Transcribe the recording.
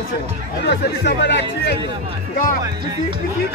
You know, say this a brother change. God, you see.